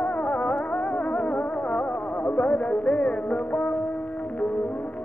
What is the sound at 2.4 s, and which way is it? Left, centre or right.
Music, left.